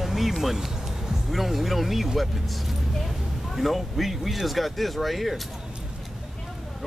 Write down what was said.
Need money. We don't need weapons. You know, we just got this right here.